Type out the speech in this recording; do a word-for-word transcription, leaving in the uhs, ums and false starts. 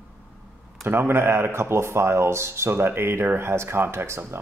So now I'm gonna add a couple of files so that Aider has context of them.